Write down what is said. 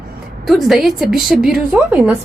Тут, здається, більше бірюзовий.